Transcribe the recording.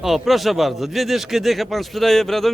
O, proszę bardzo, dwie dyszki, dychę pan sprzedaje w Radomiu.